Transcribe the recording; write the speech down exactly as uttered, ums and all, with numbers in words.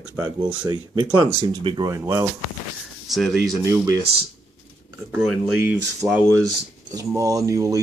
Bag, we'll see. My plants seem to be growing well. Say these Anubias, growing leaves, flowers. There's more new leaves.